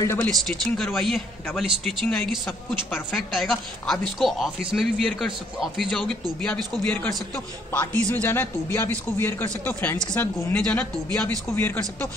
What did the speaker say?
Double stitching करवाइए, double stitching आएगी, सब कुछ परफेक्ट आएगा। आप इसको ऑफिस में भी वियर कर सकते, ऑफिस जाओगे तो भी आप इसको वियर कर सकते हो, पार्टीज में जाना है तो भी आप इसको वियर कर सकते हो, फ्रेंड्स के साथ घूमने जाना है तो भी आप इसको वियर कर सकते हो।